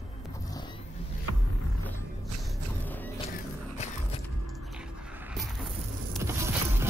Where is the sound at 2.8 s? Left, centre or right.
Centre.